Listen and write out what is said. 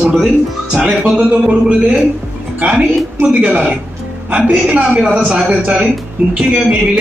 ఉంటుంది. చాలా ఇబ్బందులతో కూడుకునేదే, కానీ ముందుకెళ్ళాలి అంటే ఇలా మీరు అందరూ సహకరించాలి. ముఖ్యంగా మీ విలేజ్.